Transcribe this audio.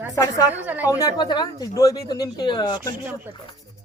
7:30, 7:45 वाजता का ते डोळे बी तर नेमके कंटिन्यू.